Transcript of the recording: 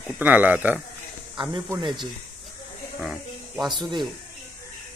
कुठून आला आता? आम्ही पुण्याचे. हां. वासुदेव.